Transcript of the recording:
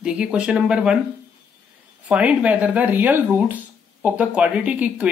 देखिए question number 1, find whether the real roots of the quadratic.